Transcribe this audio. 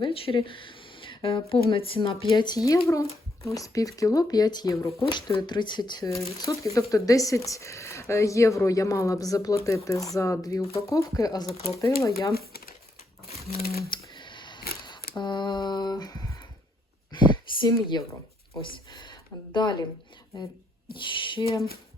Ввечері. Повна ціна 5 євро. Ось пів кіло 5 євро коштує 30%. Тобто 10 євро я мала б заплатити за дві упаковки, а заплатила я 7 євро. Ось. Далі ще.